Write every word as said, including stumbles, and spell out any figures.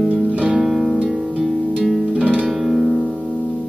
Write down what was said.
(no speech)